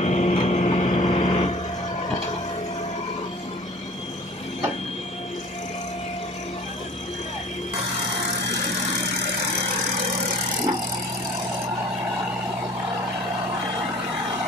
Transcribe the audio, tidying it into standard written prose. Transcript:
(no speech)